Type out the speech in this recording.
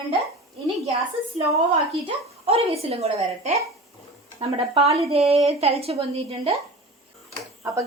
ഇനി gas slow ആക്കിയിട്ട് ഒരു വിസിലും കൂടെ വരട്ടെ. നമ്മുടെ പാലിതേ തളിച്ചു പൊന്തിയിട്ടുണ്ട്. അപ്പൊ